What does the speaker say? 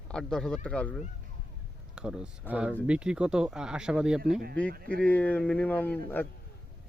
8-10 হাজার টাকা আসবে খরচ। আর বিক্রি কত আশাবাদী আপনি? বিক্রি মিনিমাম এক